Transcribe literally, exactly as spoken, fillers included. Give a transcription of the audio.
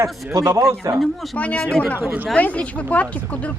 Подавався? Ми не можемо нести Пані Альона, відповідальність. Безліч випадків, коли,